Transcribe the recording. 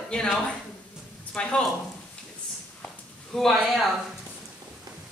You know, it's my home. It's who I am.